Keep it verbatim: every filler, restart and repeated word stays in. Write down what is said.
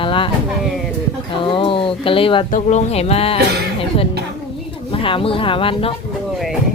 ละ แม่น โอ้ก็เลยว่าตกลงให้มาอันให้เพิ่น มาหามือหาวันเนาะ โดย